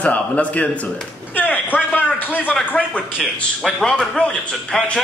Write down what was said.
But let's get into it. Yeah, Quagmire and Cleveland are great with kids, like Robin Williams and Patch.